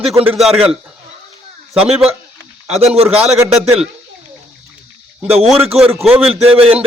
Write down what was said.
கொண்டிருந்தார்கள். அதன் ஒரு காலகட்டத்தில் இந்த ஊருக்கு ஒரு கோவில் தேவை என்று.